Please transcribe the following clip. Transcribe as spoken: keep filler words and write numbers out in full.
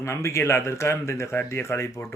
நம்பிக்கை இல்லை. அதற்காக இந்த இந்த கட்டியை கழுவி போட்டு.